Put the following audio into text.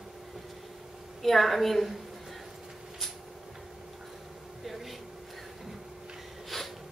Yeah, I mean,